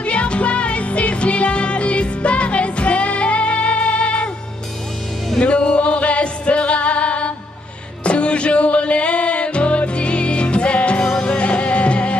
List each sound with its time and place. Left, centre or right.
0.0 s music: left
5.4 s music: left